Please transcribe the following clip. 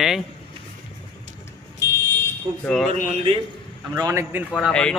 নেই। খুব সুন্দর মন্দির, আমরা অনেকদিন পর আবার।